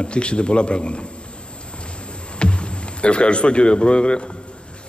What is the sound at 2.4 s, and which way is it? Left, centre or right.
A man's voice, left.